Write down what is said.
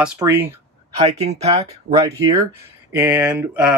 Osprey hiking pack right here, and